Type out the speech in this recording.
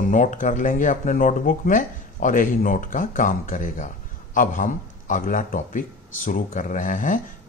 Note कर लेंगे अपने नोटबुक में और यही नोट का काम करेगा। अब हम अगला टॉपिक शुरू कर रहे हैं।